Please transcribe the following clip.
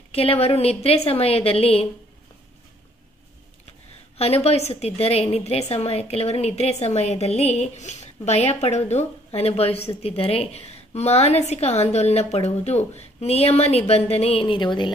ಕೆಲವರು ನಿದ್ರೆ ಸಮಯದಲ್ಲಿ ಅನುಭವಿಸುತ್ತಿದ್ದರೆ, ಕೆಲವರು ನಿದ್ರೆ ಸಮಯದಲ್ಲಿ ಭಯ ಪಡುವುದು ಅನುಭವಿಸುತ್ತಿದ್ದರೆ, ಮಾನಸಿಕ ಆಂದೋಲನ ಪಡುವುದು ನಿಯಮ ನಿಬಂಧನೆ ಏನಿರುವುದಿಲ್ಲ.